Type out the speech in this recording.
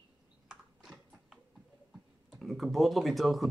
Bodlo by trochu.